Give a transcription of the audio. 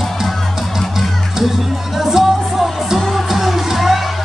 举起你的双手，数字钱。